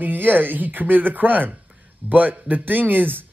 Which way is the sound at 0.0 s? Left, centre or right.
Right.